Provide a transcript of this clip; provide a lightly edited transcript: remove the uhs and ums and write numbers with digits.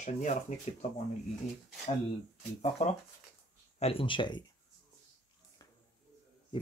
عشان نعرف نكتب طبعا الفقرة الإنشائية.